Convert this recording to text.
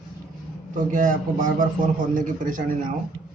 तो क्या है, आपको बार बार फ़ोन खोलने की परेशानी ना हो।